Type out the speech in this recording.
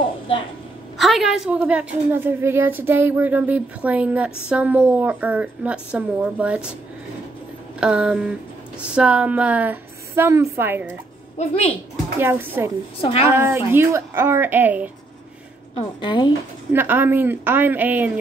That. Hi guys, welcome back to another video. Today we're going to be playing some more, or not some more, but some Thumb Fighter. With me. Yeah, with Satan. So how do I play? You are A. Oh, A? No, I mean, I'm A and